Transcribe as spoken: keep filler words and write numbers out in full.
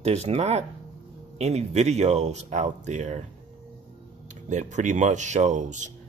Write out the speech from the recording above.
There's not any videos out there that pretty much shows.